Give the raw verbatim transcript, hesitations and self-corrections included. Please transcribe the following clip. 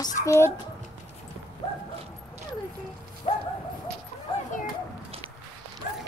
Vid. Come here, Lucy. Come on out here.